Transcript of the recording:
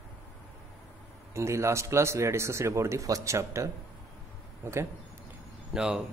In the last class we have discussed about the first chapter. Okay, now